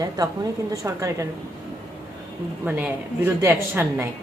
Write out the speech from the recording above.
তখনই কিন্তু সরকার এটার মানে বিরুদ্ধে অ্যাকশন নেয়।